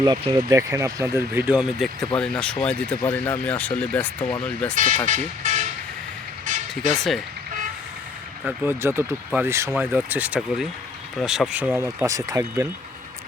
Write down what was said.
আপনারা দেখেন, আপনাদের ভিডিও আমি দেখতে পারি না, সময় দিতে পারি না, আমি আসলে ব্যস্ত মানুষ, ব্যস্ত থাকি, ঠিক আছে। তারপর যতটুকু পারি সময় দেওয়ার চেষ্টা করি। আপনারা সবসময় আমার পাশে থাকবেন।